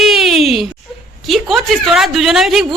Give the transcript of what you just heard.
কি করছিস তোরা দুজনে? আমি ঠিক।